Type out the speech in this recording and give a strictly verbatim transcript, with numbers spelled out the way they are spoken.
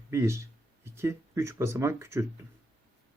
bir, iki, üç basamak küçülttüm.